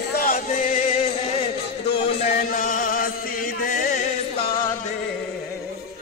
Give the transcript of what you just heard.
साधे हैं, दो नैना सीधे साधे हैं।